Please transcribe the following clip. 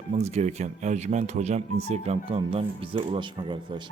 Yapmanız gereken Ercüment Hocam Instagram kanalından bize ulaşmak arkadaşlar.